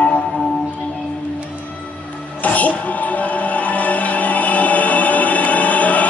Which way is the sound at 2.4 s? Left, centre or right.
Left.